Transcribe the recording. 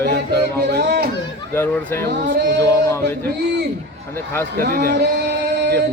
આયોજન કરવામાં આવે. દર વર્ષે અહીંયા ઉર્સ ઉજવવામાં આવે છે અને ખાસ કરીને જે.